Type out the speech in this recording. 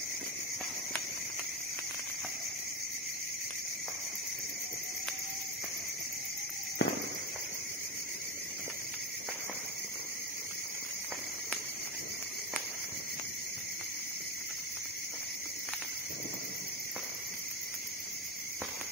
(no speech)